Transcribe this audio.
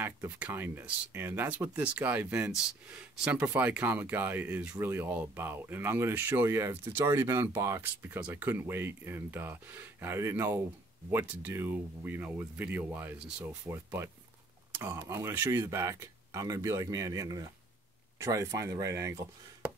Act of kindness. And that's what this guy, Vince, Semperfi Comic Guy, is really all about. And I'm going to show you, it's already been unboxed because I couldn't wait, and I didn't know what to do, you know, with video wise and so forth. But I'm going to show you the back. I'm going to be like Mandy. I'm going to try to find the right angle.